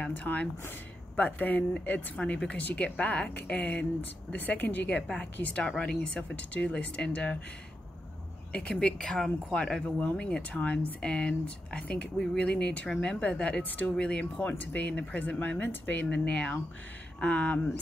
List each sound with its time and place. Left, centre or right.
0.1 s a woman's voice: left
4.0 s a woman's voice: left
5.0 s speech: centre
8.5 s speech: left
8.7 s a woman's voice: centre